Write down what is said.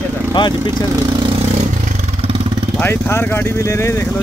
हाँ जी पीछे से। भाई थार गाड़ी भी ले रहे हैं, देख लो।